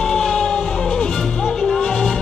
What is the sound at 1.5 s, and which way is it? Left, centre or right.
Music, centre.